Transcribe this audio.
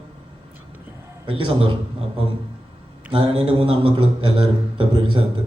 വലിയ സന്തോഷം. അപ്പം നാരായണീന്റെ മൂന്ന് ആൺമക്കളും എല്ലാവരും ഫെബ്രുവരി 7.